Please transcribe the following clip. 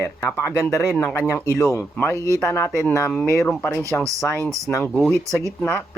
Napakaganda rin ng kanyang ilong. Makikita natin na meron pa rin siyang signs ng guhit sa gitna.